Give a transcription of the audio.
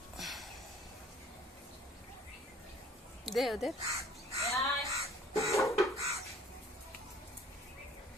দে ওদের।